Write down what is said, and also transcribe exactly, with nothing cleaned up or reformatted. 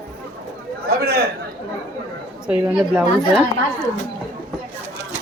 So இது வந்து blouse.